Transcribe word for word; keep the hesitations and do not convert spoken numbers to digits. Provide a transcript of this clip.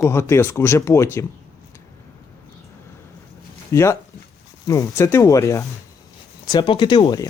Тиску вже потім. Я. Ну, це теорія. Це поки теорія.